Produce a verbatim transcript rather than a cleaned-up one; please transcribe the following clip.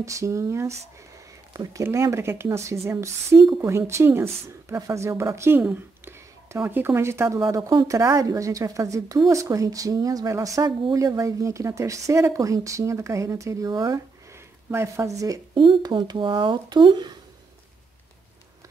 Correntinhas, porque lembra que aqui nós fizemos cinco correntinhas pra fazer o broquinho? Então, aqui, como a gente tá do lado ao contrário, a gente vai fazer duas correntinhas, vai laçar a agulha, vai vir aqui na terceira correntinha da carreira anterior, vai fazer um ponto alto.